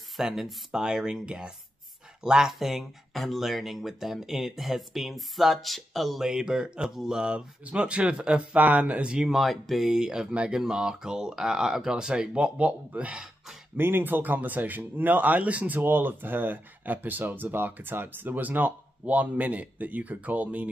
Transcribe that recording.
And inspiring guests, laughing and learning with them. It has been such a labor of love. As much of a fan as you might be of Meghan Markle, I've got to say, what meaningful conversation. No, I listened to all of her episodes of Archetypes. There was not 1 minute that you could call meaningful.